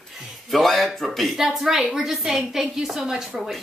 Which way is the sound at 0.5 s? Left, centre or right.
Centre.